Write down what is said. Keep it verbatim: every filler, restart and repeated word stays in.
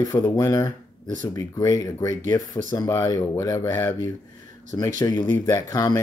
For the winner, this will be great, a great gift for somebody or whatever have you. So make sure you leave that comment.